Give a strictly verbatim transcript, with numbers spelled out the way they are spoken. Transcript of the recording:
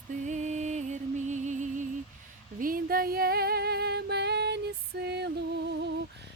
Пастир мій, він дає мені силу.